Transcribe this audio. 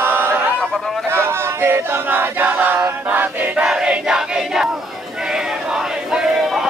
Di tengah jalan nanti terinjak-injak.